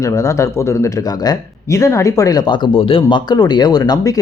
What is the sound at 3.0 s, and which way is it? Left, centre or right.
Speech, left.